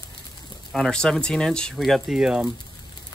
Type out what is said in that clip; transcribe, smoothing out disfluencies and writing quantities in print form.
On our 17-inch, we got the